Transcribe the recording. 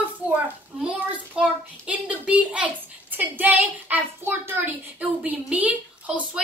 For Morris Park in the BX today at 4:30. It will be me, Josue.